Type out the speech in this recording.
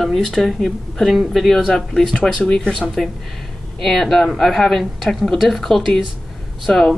I'm used to putting videos up at least twice a week or something, and I'm having technical difficulties, so.